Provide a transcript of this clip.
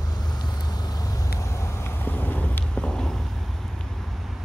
(no speech)